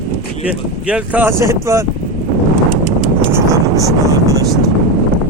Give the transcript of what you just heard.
Gel, gel taze et var. Kuşçuların Müslüman arkadaşlar.